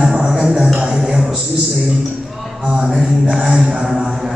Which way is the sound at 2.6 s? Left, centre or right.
Right.